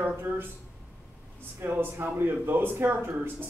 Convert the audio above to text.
Characters. Scale is how many of those characters is